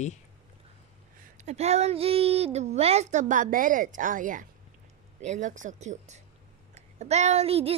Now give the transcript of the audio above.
Apparently, the rest of Barbados. Oh yeah, it looks so cute. Apparently, this.